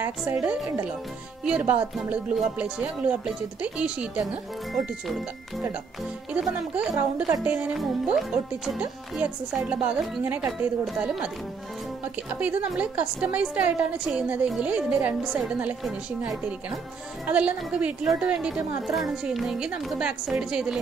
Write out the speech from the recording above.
Back side ഉണ്ടല്ലോ, ഈ ഒരു ഭാഗത്ത് നമ്മൾ ഗ്ലൂ അപ്ലൈ ചെയ്യുക. ഗ്ലൂ അപ്ലൈ ചെയ്തിട്ട് ഈ ഷീറ്റ് അങ്ങ് ഒട്ടിച്ചു കൊടുക്കുക കേട്ടോ. ഇതിപ്പോൾ നമുക്ക് റൗണ്ട് കട്ട് ചെയ്യുന്നതിന് മുമ്പ് ഒട്ടിച്ചിട്ട് ഈ എക്സസ് ആയിട്ടുള്ള ഭാഗം ഇങ്ങനെ കട്ട് ചെയ്ത് കൊടുത്താലും മതി. ഓക്കെ, അപ്പോൾ ഇത് നമ്മൾ കസ്റ്റമൈസ്ഡ് ആയിട്ടാണ് ചെയ്യുന്നതെങ്കിൽ ഇതിന്റെ രണ്ട് സൈഡും നല്ല ഫിനിഷിംഗ് ആയിട്ടിരിക്കണം. അതല്ല നമുക്ക് വീട്ടിലോട്ട് വേണ്ടിയിട്ട് മാത്രമാണ് ചെയ്യുന്നതെങ്കിൽ നമുക്ക് ബാക്ക് സൈഡ് ചെയ്തില്ലെങ്കിൽ.